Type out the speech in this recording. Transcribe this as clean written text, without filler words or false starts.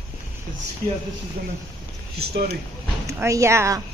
It's here, this is the history. Oh yeah.